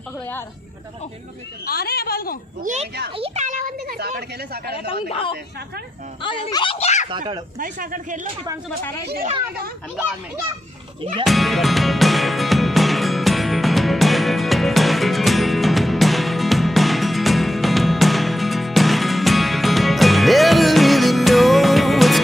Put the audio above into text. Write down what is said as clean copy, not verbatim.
पकड़ो यार, आ रहे हैं बाल को। ये ताला बंद कर। साकड़ खेले, साकड़। आओ जल्दी। साकड़ भाई, साकड़ खेल लो, 500 बता रहा है। अहमदाबाद में। I never really know what's